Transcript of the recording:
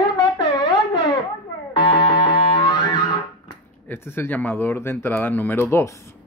Este es el llamador de entrada número 2.